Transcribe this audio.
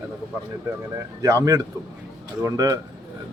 എന്നൊക്കെ പറഞ്ഞിട്ട് അങ്ങനെ ജാമ്യം എടുത്തു. അതുകൊണ്ട്.